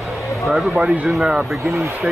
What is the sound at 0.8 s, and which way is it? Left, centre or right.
Speech, centre.